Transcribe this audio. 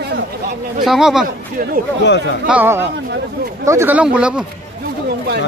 Sa ngau bang. Ha, ha, ha. Tau ji ka long gula bu.